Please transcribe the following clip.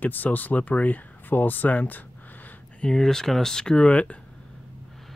It's so slippery, full scent. And you're just going to screw it.